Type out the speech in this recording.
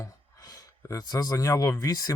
Це зайняло 8.